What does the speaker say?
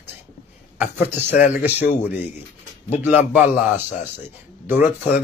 40 sanaa laga soo wareegay, Puntland baa la aasaasay, dowlad.